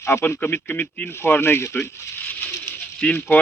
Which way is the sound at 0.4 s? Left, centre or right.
Left.